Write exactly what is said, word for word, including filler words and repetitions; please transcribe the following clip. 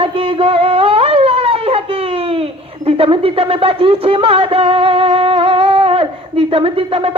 হাকি গো, লড়াই হাকি। দিতাম দিতাম বাজিছে মাদল, দিতাম দিতাম।